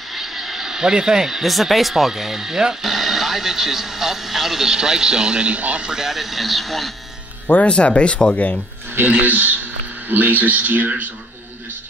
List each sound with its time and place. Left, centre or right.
0.1 s speech: centre; by 5.9 s right
5.9 s speech: centre
6.1 s speech: centre
7.6 s speech: left
9.0 s a man's voice: right